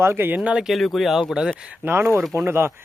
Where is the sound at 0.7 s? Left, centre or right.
Centre.